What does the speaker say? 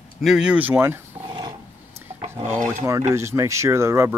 New used one. So what you want to do is just make sure the rubber